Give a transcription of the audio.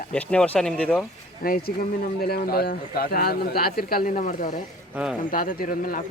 ಎಷ್ಟನೇ ವರ್ಷ ನಿಮ್ದಿದು? ಹೆಚ್ಚು ಕಮ್ಮಿ ನಮ್ದೆಲ್ಲ ಒಂದು ನಮ್ಮ ತಾತಿರ ಕಾಲದಿಂದ ಮಾಡ್ತಾವ್ರೆ. ನಮ್ಮ ತಾತ ತೀರೋದ್ಮೇಲೆ 4.